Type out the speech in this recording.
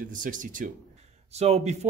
The 62. So before